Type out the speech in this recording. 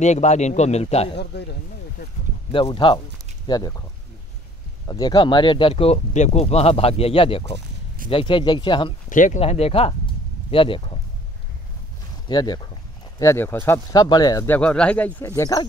एक बार इनको मिलता है। ले उठाओ, यह देखो, अब देखा हमारे डर को बेवकूफ़ वहाँ भाग गया। यह देखो जैसे जैसे हम फेंक रहे हैं, देखा, यह देखो, यह देखो, यह देखो, सब बड़े, अब देखो रह गई, देखा।